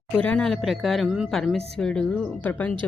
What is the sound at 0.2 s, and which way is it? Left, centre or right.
A woman's voice, centre.